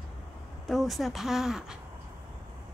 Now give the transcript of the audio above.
ตู้เสื้อผ้า